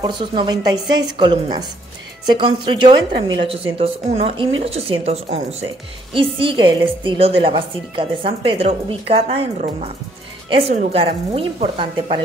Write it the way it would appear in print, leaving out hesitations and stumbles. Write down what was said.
Por sus 96 columnas. Se construyó entre 1801 y 1811 y sigue el estilo de la Basílica de San Pedro ubicada en Roma. Es un lugar muy importante para